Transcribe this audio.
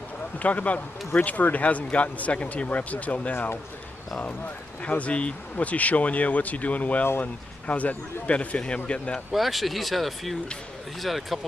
You talk about Bridgeford hasn't gotten second team reps until now. What's he showing you? What's he doing well, and how's that benefit him getting that? Well, actually, he's had a couple.